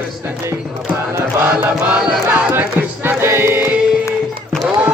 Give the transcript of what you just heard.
Krishna Jai Gopala Bala Bala Radha Krishna Jai.